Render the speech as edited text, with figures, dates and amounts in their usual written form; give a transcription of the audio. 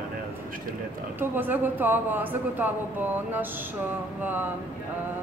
Ne, ali 4 leta? Ali To bo zagotovo bo naš v.